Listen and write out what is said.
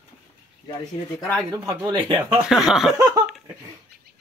ꯌꯥꯔꯦ, ꯁꯤ ꯅꯠꯇꯦ, ꯀꯔꯥꯡꯁꯦ ꯑꯗꯨꯝ ꯐꯥꯛꯇꯣꯛ ꯂꯩꯔꯦꯕ꯫